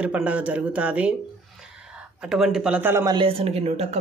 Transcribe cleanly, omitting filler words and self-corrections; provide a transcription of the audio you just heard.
పండుగ జరుగుతుంది. అటువంటి పొలతల మల్లేశునికి 101.